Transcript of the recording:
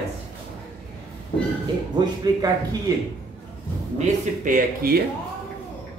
Vou explicar aqui, nesse pé aqui.